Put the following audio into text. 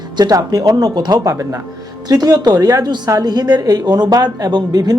যেটা আপনি অন্য কোথাও পাবেন না। তৃতীয়ত, রিয়াজুস সালিহিনের এই অনুবাদ এবং বিভিন্ন